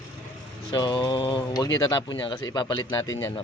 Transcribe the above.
So, huwag niyo tatapon yan kasi ipapalit natin yan.